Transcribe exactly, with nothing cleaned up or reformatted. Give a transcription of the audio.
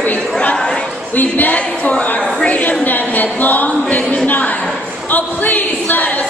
We cried. We begged for our freedom that had long been denied. Oh, please let us.